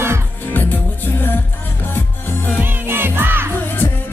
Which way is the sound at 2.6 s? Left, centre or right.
Right.